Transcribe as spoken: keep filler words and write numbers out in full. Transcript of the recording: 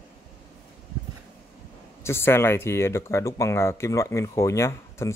Chiếc xe này thì được đúc bằng kim loại nguyên khối nhé. Thân.